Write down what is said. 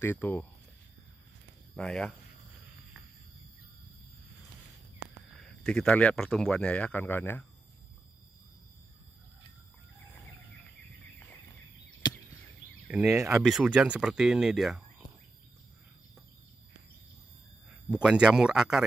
Itu. Nah ya. Jadi kita lihat pertumbuhannya ya kawan-kawan ya. Ini habis hujan seperti ini dia. Bukan jamur akar.